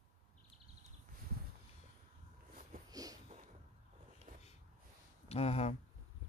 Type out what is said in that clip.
Ага.